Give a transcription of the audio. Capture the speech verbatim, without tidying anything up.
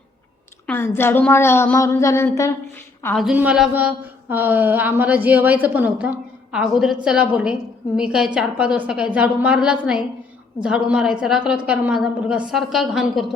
झाडू मार मारून झाल्यानंतर अजून मला ब आम्हाला जेवायचं पण होतं. अगोदरच चला बोलले. मी काय चार पाच वाजता काय झाडू मारलाच नाही. झाडू मारायचा राखला होता, कारण माझा मुलगा सारखा घाण करतो.